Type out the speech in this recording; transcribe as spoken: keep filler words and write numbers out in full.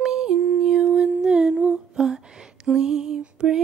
Me and you, and then we'll finally break.